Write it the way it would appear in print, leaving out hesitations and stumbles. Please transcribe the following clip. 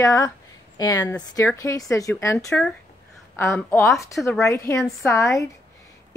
And the staircase as you enter. Off to the right-hand side.